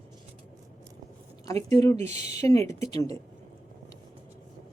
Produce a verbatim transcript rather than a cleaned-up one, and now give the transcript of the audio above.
ആ വ്യക്തി ഒരു ഡിസിഷൻ എടുത്തിട്ടുണ്ട്.